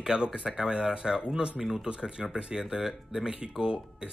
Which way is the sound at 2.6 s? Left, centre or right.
Centre.